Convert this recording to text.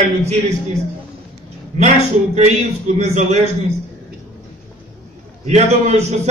Цілісність, нашу українську незалежність. Я думаю, що